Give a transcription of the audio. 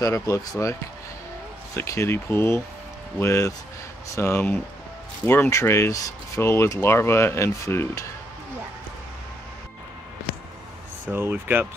Setup looks like. It's a kiddie pool with some worm trays filled with larvae and food. Yeah. So we've got